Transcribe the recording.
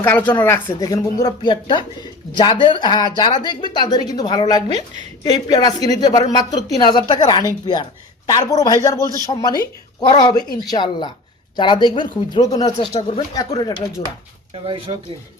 আলোচনা রাখছে। দেখেন বন্ধুরা পেয়ারটা, যারা দেখবে তাদেরই কিন্তু ভালো লাগবে। এই পেয়ার আজকে নিতে পারেন মাত্র 3000 টাকা রানিং পেয়ার। তারপরও ভাইজান বলছে সম্মানই করা হবে ইনশাআল্লাহ। যারা দেখবেন খুবই দ্রুত নেওয়ার চেষ্টা করবেন, অ্যাকুরেট একটা জোড়া। ভাই শৌখিন।